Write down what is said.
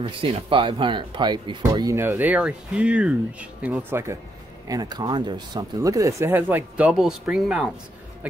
Never seen a 500 pipe before, you know, they are huge. Thing looks like a anaconda or something. Look at this, it has like double spring mounts.